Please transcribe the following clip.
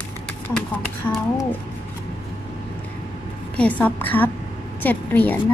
ฝั่งของเขา Page of Cup 7เหรียญ